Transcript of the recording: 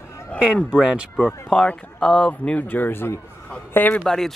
In Branch Brook Park of New Jersey. Hey everybody, it's